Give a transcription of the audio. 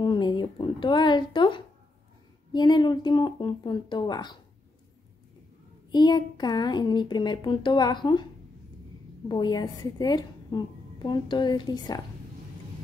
Un medio punto alto y en el último un punto bajo. Y acá en mi primer punto bajo voy a hacer un punto deslizado.